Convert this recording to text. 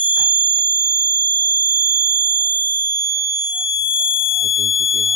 Getting GPS.